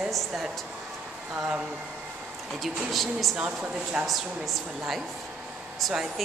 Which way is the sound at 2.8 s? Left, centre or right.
Centre.